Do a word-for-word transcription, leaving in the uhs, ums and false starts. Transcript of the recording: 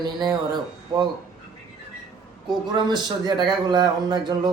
নিয়ে ওরা কুকুরামেশ্ব দিয়ে টাকাগুলা অন্য একজন লোক।